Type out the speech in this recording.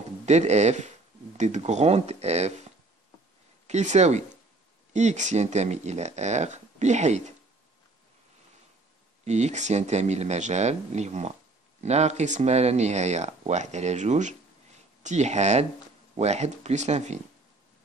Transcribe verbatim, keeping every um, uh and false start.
D f D grand F كيساوي x ينتمي إلى R بحيث x ينتمي للمجال اللي هما ناقص ما لا نهاية واحد على جوج اتحاد واحد plus l'infini.